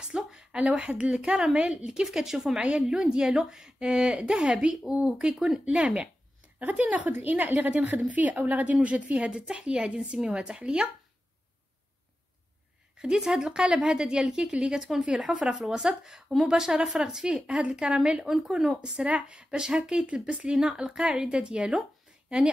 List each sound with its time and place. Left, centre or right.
0.0 s a sound: centre
0.6 s a woman's voice: right
1.1 s a woman's voice: centre
2.1 s a woman's voice: centre
6.6 s a woman's voice: right
7.1 s a woman's voice: right
12.9 s a woman's voice: centre
14.8 s a woman's voice: centre; by 20.5 s right
20.5 s a woman's voice: centre